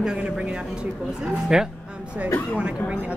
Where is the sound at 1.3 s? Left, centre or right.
Centre.